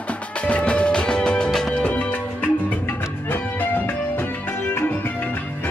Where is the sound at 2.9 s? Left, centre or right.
Left.